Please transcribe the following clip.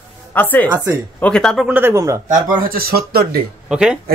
আছে? আছে। ওকে, তারপর কোনটা দেখবো আমরা? তারপর হচ্ছে 70D। ওকে।